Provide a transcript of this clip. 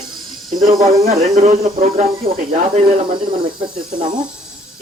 ఇందులో భాగంగా 2 రోజుల ప్రోగ్రామ్ కి ఒక 50,000 మందిని మనం ఎక్స్పెక్ట్ చేస్తున్నాము.